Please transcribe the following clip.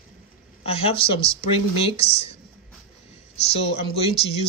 I have some spring mix, so I'm going to use